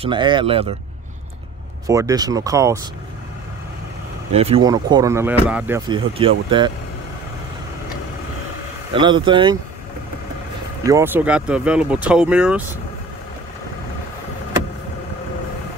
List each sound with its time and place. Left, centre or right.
0.0 s speech: centre
1.9 s speech: centre
4.3 s speech: right; by 5.8 s centre
5.9 s speech: centre
8.9 s speech: centre
10.8 s speech: centre